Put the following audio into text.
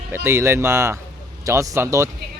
เบตตี้เล่นมา จอร์จซันโตส